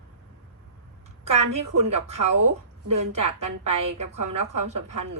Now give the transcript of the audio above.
การที่คุณกับเขาเดินจากกันไปกับความรักความสัมพันธ์